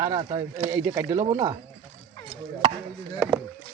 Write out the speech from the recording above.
আর তাই এইটা কাটতে লবো না।